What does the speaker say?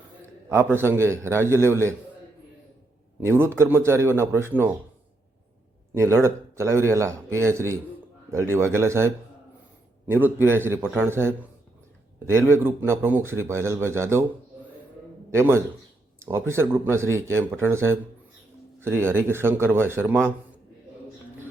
આ પ્રસંગે રાજ્ય લેવલે નિવૃત્ત કર્મચારીઓના પ્રશ્નોની લડત ચલાવી રહેલા પીઆઈ શ્રી એલડી વાઘેલા સાહેબ, નિવૃત્ત પીઆઈ શ્રી પઠાણ સાહેબ, રેલવે ગ્રુપના પ્રમુખ શ્રી ભાઈલાલભાઈ જાદવ તેમજ ઓફિસર ગ્રુપના શ્રી કે એમ પઠાણ સાહેબ, શ્રી હરિશંકરભાઈ શર્મા.